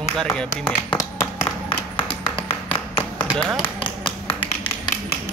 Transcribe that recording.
Bongkar ya Bim ya. Sudah.